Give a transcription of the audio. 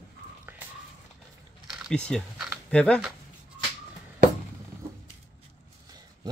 Bisschen Pfeffer.